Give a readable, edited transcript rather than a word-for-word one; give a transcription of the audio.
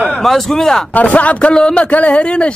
Ma isku mid ah? Arsacabka looma kala herina.